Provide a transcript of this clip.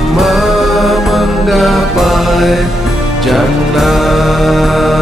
Menggapai jannah.